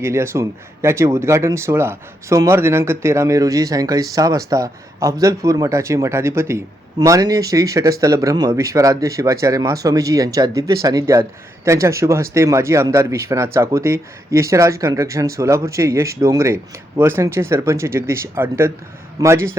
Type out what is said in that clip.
गेली असून याचे उद्घाटन सोहळा सोमवार दिनांक 13 मे रोजी सायंकाळी 6 वाजता अफजलपूर मठाचे मठाधिपती माननीय श्री षटस्थल ब्रह्म विश्वराध्य शिवाचार्य महास्वामीजी यांच्या दिव्य सानिध्यात त्यांच्या शुभ हस्ते माजी आमदार विश्वनाथ चाकोते, यशराज कन्स्ट्रक्शन सोलापूरचे यश डोंगरे, वळसंगचे सरपंच जगदीश अंटद, माजी.